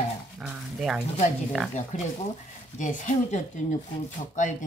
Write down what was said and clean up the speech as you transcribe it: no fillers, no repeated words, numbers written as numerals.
아, 네, 두 가지를 알겠습니다. 이제 그리고 이제 새우젓도 넣고 젓갈도.